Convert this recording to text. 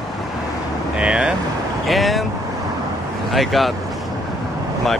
And I got my